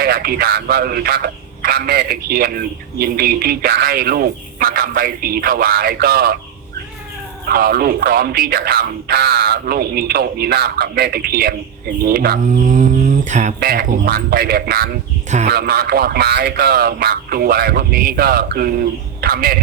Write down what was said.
อธิษฐานว่าเออถ้าแม่ตะเคียนยินดีที่จะให้ลูกมาทำใบสีถวายก็ลูกพร้อมที่จะทำถ้าลูกมีโชคมีลาภกับแม่ตะเคียนอย่างนี้ครับ อืมครับ แม่ ครับผม อธิษฐานไปแบบนั้น ครับ ผลไม้รากไม้ก็หมากพลูอะไรพวกนี้ก็คือถ้าแม่